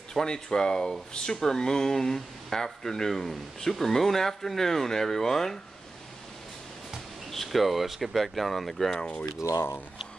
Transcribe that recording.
2012 Supermoon Afternoon. Supermoon afternoon, everyone. Let's go. Let's get back down on the ground where we belong.